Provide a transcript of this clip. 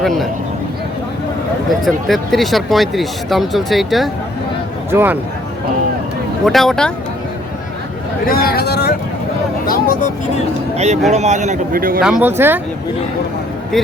না। দেখছেন 33 আর 35 দাম চলছে। এইটা জোয়ান। ওটা ওটা এই যে বড় মাহাজন একটা ভিডিও। দাম বলছে।